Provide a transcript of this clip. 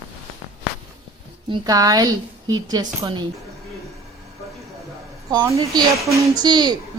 ఇంకా oil heat చేసుకొని quantity అప్పటి నుంచి.